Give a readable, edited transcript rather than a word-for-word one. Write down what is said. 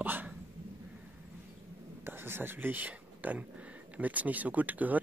Das ist natürlich dann, damit es nicht so gut gehört.